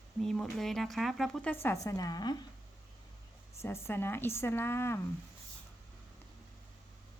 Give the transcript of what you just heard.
มีหมดเลยนะคะ พระพุทธศาสนา ศาสนาอิสลาม